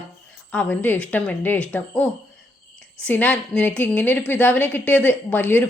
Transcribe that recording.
അവന്റെ ഇഷ്ടം എന്റെ ഇഷ്ടം. ഓ സിനാൻ, നിനക്ക് ഇങ്ങനെയൊരു പിതാവിനെ കിട്ടിയത് വലിയൊരു